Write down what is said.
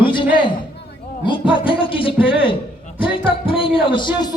요즘에 우파 태극기 집회를 틀딱 프레임이라고 씌울 수.